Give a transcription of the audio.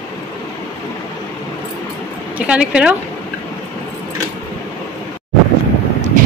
এখানে ফেরাও।